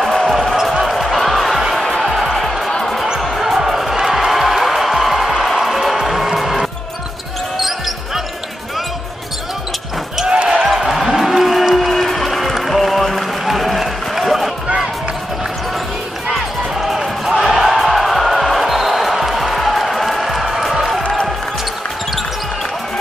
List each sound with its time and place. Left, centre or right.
0.3 s music: centre
2.7 s music: centre
3.3 s basketball bounce: centre
3.9 s music: centre
7.6 s basketball bounce: centre
10.2 s basketball bounce: right
10.5 s a sound: centre
16.3 s basketball bounce: centre
17.3 s music: centre